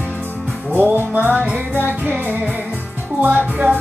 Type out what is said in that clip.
お前だけわか。